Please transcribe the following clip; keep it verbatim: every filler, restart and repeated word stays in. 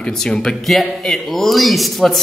Consume, but get at least, let's